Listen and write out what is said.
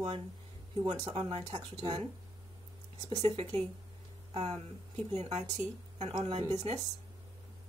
Who wants an online tax return, specifically people in IT and online business.